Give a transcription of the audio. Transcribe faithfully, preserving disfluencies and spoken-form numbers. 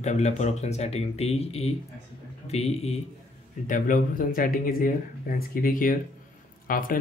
Developer option setting, D E V E developer option setting is here. Friends, click here. After.